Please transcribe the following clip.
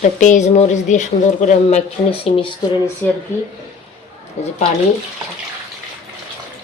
পেঁয়াজ মরিচ দিয়ে সুন্দর করে আমি মাখিয়ে নিছি, মিক্স করে নিছি আর কি। এই যে পানি।